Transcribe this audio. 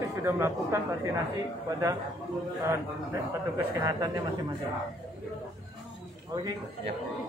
Sudah melakukan vaksinasi kepada petugas kesehatannya masing-masing. Oke. Ya.